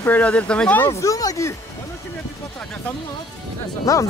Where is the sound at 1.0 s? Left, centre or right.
Left.